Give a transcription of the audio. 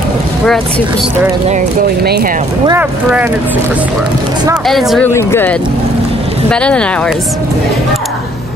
We're at Superstore and they're going mayhem. We're at branded Superstore. It's not And it's really good. Better than ours.